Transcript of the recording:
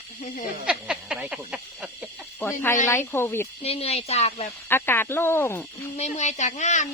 ไร้โควิด ปลอดภัยไร้โควิด เหนื่อยๆจากแบบ อากาศโล่ง เมื่อยๆจากงาน